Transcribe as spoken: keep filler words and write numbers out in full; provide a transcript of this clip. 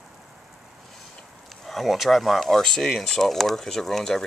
I won't drive my R C in salt water 'cause it ruins everything.